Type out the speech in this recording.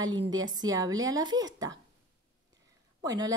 Al indeseable a la fiesta. Bueno, la